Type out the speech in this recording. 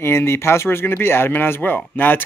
And the password is going to be admin as well. Now it's